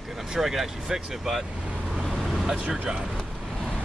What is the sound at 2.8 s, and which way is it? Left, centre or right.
Speech, right.